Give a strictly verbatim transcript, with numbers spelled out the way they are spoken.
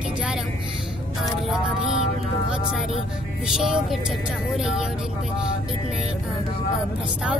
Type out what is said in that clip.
जा रहा हूँ और अभी बहुत सारे विषयों पर चर्चा हो रही है और जिन पर एक नए प्रस्ताव।